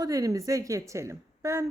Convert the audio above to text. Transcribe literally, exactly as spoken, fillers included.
Modelimize geçelim. Ben